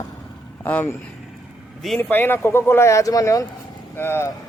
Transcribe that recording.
దీనిపైన కోకాకోలా యాజమాన్యం.